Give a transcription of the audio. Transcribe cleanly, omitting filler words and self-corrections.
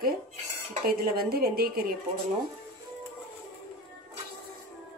இப்போ இதில் வந்து வெந்தயக்கீரையை போடணும்.